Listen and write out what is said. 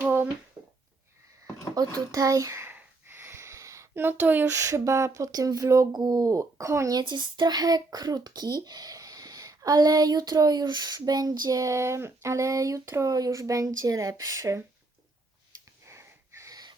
O tutaj. No to już chyba po tym vlogu koniec. Jest trochę krótki, ale jutro już będzie lepszy.